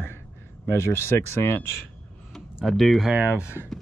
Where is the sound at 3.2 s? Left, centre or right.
Centre.